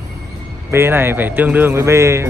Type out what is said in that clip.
B này phải tương đương với B.